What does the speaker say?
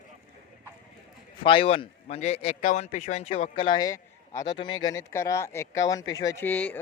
51 म्हणजे 51 पिशव्यांची वक्कल आहे. आता तुम्ही गणित करा, 51 पिशव्याची.